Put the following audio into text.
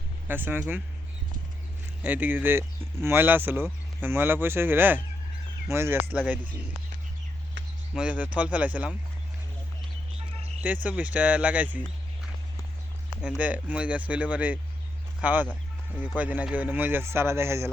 আসসালামু আলাইকুম। এইদিকে যে ময়লা আসলো, ময়লা পরিষ্কার করে মরিচ গাছ লাগাই দিছি। মরিচ গাছের থল ফেলাইছিলাম, 23-24টা লাগাইছি। এতে মরিচ গাছ হইলে পরে খাওয়া যায়। ওই যে কয়দিন আগে ওই মরিচ গাছ চারা দেখাইছিলাম।